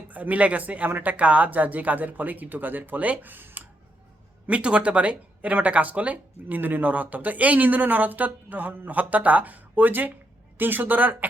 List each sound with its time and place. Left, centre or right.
0.1 s speech: right
4.4 s speech: centre